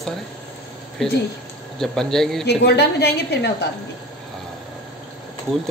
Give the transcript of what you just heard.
सारे फिर जी जब बन जाएंगे ये गोल्डन हो जाएंगे फिर मैं उतारूंगी। हाँ, फूल।